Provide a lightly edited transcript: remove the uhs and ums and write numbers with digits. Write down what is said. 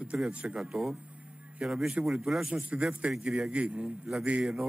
3% και να μπει στη Βουλή, τουλάχιστον στη δεύτερη Κυριακή. Δηλαδή εννοώ.